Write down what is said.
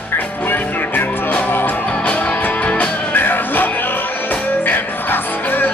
And played the guitar. They're hookers and hustlers.